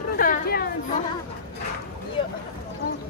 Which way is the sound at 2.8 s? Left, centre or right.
Left.